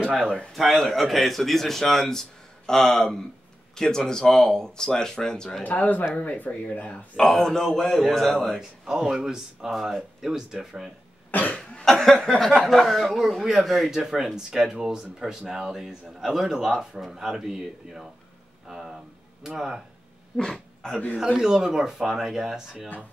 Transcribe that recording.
Tyler. Tyler. Okay, so these are Sean's kids on his hall slash friends, right? Tyler was my roommate for a year and a half. Oh, no way. What was that like? Oh, it was different. We have very different schedules and personalities, and I learned a lot from him how to be, you know, how to be a little bit more fun, I guess, you know.